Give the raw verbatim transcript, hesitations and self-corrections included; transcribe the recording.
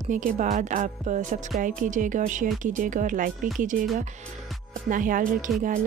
के बाद आप सब्सक्राइब कीजिएगा और शेयर कीजिएगा और लाइक भी कीजिएगा। अपना ख्याल रखिएगा।